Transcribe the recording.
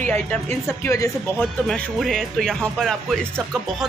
Item, इन सब की वजह से बहुत मशहूर है। तो यहाँ पर आपको इस सब का बहुत